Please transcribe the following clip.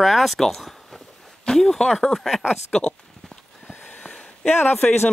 Rascal. You are a rascal. Yeah, not phasing.